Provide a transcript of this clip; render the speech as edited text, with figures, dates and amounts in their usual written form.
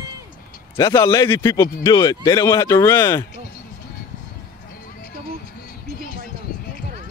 That's how lazy people do it. They don't want to have to run.